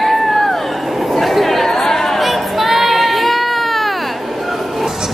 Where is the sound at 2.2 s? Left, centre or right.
Centre.